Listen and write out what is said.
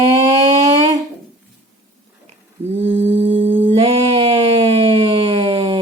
L.